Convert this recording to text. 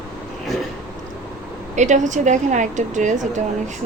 এটা হচ্ছে দেখেন আরেকটা ড্রেস, এটা অনেক।